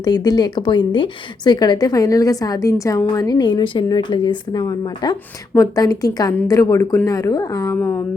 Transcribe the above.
ఇది లేకపోయింది. సో ఇక్కడైతే ఫైనల్గా సాధించాము అని నేను షన్ను ఇట్లా చేస్తున్నాం అనమాట. మొత్తానికి ఇంకా అందరూ పడుకున్నారు. మా మమ్మీ.